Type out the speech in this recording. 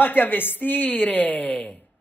Vatti a vestire!